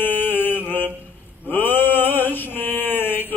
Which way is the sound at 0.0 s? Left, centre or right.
Left.